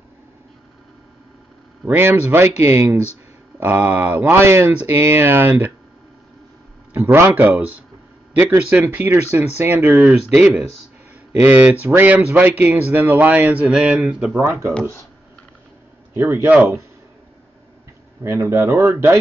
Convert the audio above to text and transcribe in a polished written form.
Rams, Vikings, Lions, and Broncos. Dickerson, Peterson, Sanders, Davis. It's Rams, Vikings, then the Lions, and then the Broncos. Here we go. Random.org.